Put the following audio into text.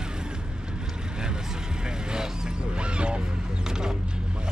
Man, that's such a pain in the ass taking the bike off.